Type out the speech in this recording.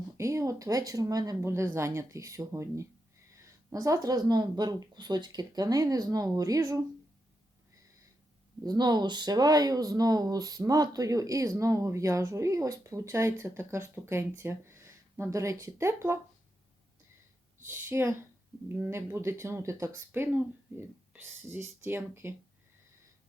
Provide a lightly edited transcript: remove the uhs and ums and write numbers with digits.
І от вечір у мене буде зайнятий сьогодні. На завтра знову беру кусочки тканини, знову ріжу, знову зшиваю, знову сматую і знову в'яжу. І ось виходить така штукенція. Вона, до речі, тепла. Ще не буде тягнути так спину зі стінки.